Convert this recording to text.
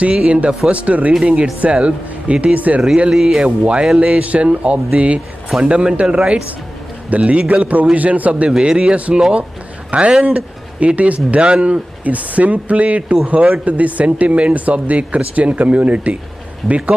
See, in the first reading itself, it is really a violation of the fundamental rights, the legal provisions of the various law, and it is done simply to hurt the sentiments of the Christian community. Because